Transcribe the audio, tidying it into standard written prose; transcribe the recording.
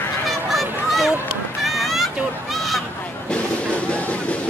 จุด จุด